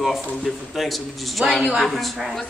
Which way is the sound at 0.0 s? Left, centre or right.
Centre.